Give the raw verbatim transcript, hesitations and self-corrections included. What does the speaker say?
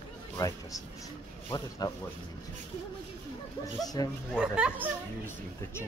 Righteousness. What does that word mean? It's the same word that is used in thirteen.